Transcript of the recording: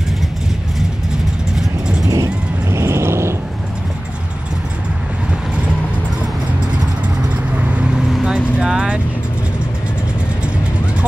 Nice Dodge.